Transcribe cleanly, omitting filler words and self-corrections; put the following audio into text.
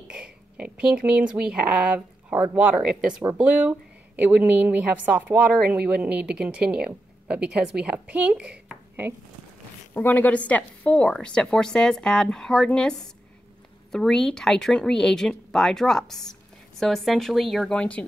Okay, pink means we have hard water. If this were blue, it would mean we have soft water and we wouldn't need to continue. But because we have pink, okay, we're going to go to step 4. Step 4 says add hardness 3 titrant reagent by drops. So essentially you're going to